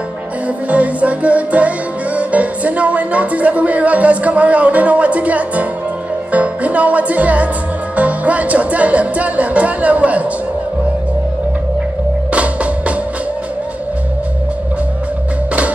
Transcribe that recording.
Every day's a good day, good day. So now when notice everywhere I guys come around, you know what you get. You know what you get. Rancho, tell them, tell them, tell them, Welch.